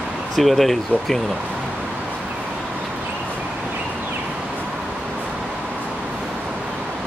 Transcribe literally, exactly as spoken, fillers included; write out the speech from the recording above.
See whether it's working or not.